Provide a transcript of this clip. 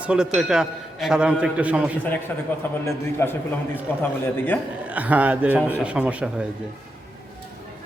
হলে তো এটা সাধারণত একটু সমস্যা। টিচার একসাথে কথা বললে দুই ক্লাসের মধ্যে কথা বলে এদিকে হ্যাঁ, যে সমস্যা। সমস্যা হয়ে যায়।